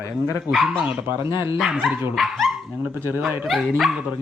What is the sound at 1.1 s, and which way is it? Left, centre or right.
Speech, right.